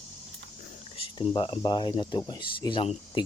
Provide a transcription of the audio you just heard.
Kasi itong bahay na to guys, ilang